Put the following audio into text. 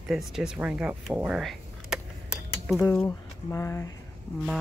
This just rang up 4. Blew my mind.